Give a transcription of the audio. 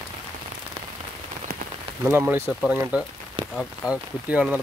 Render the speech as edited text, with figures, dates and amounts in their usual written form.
ഇന്നലെ നമ്മൾ ഈ സ്റ്റെപ്പ് ഇറങ്ങിയിട്ട് ആ കുറ്റി കാണുന്ന.